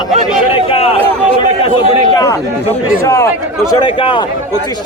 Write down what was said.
200 টাকা, 200 টাকা, 24 টাকা, 2400, 200 টাকা, 25।